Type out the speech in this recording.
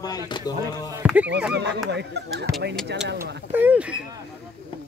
ભાઈ, નીચે.